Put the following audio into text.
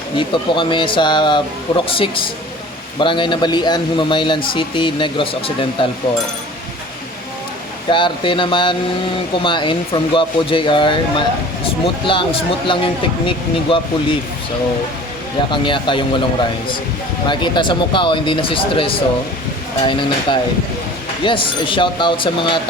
Dito po kami sa Purok 6, Barangay Nabalian, Himamaylan City, Negros Occidental po. Kaarte naman kumain from Guapo JR. Smooth lang yung technique ni Guapo Leaf. So, yakang-yaka yung walong rice. Makikita sa mukha, oh, hindi na si stress, oh. Kain nang nakain. Yes, shout out sa mga